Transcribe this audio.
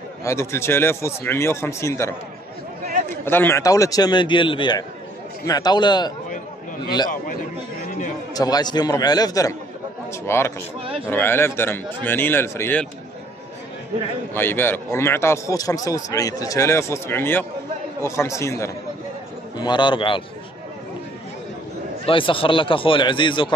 هادو 3750 درهم. هذا المعطى ولا الثمن ديال البيع؟ المعطى ولا لا؟ تبغيت فيهم 4000 درهم. تبارك الله، 4000 درهم، 80000 ريال. الله يبارك. والمعطى الخوت 75، 3750 درهم. هما راه ربعه الخوت. الله يسخر لك أخويا العزيز.